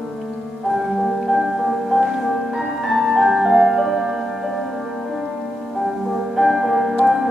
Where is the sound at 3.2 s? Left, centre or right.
Centre.